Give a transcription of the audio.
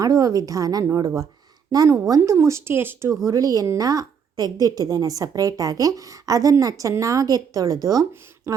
ಮಾಡುವ ವಿಧಾನ ನೋಡುವ. ನಾನು ಒಂದು ಮುಷ್ಟಿಯಷ್ಟು ಹುರುಳಿಯನ್ನು ತೆಗೆದಿಟ್ಟಿದ್ದೇನೆ ಸಪ್ರೇಟಾಗಿ. ಅದನ್ನು ಚೆನ್ನಾಗಿ ತೊಳೆದು.